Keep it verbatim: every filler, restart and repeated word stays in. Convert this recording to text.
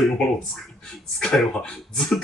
いうものを使えばずっと。